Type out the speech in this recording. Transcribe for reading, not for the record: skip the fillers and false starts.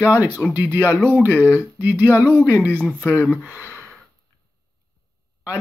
Gar nichts. Und die Dialoge in diesem Film.